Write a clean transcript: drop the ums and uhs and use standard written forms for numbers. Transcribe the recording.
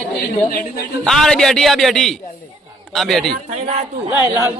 આ રે બેઠી, આ બેઠી, આ બેઠી.